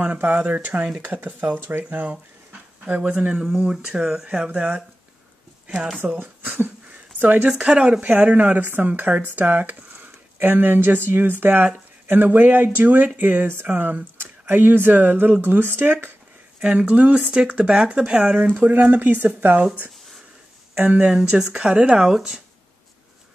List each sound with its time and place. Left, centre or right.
0.0 s speech: right
1.9 s speech: right
3.1 s speech: right
3.6 s speech: centre
6.1 s speech: right
7.2 s speech: right
7.4 s speech: centre; by 16.1 s right
16.6 s speech: right
20.8 s speech: right
21.2 s speech: centre